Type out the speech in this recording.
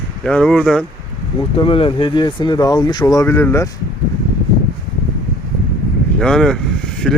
Yani buradan muhtemelen hediyesini de almış olabilirler. Yani film.